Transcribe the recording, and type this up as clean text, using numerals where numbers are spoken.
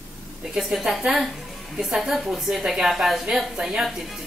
Mais qu'est-ce que t'attends? Qu'est-ce que t'attends pour tirer ta carapace verte? Seigneur, t'es